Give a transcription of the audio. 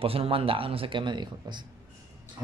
Esposa en un mandado, no sé qué me dijo, pues.